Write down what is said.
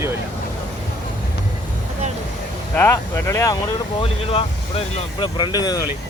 ആ വേട്ടളിയാ, അങ്ങോട്ട് ഇങ്ങോട്ട് പോകില്ല, ഇങ്ങോട്ട് വാ. ഇവിടെ ഇരുന്നോ, ഇവിടെ ഫ്രണ്ട് നിന്ന് കളി.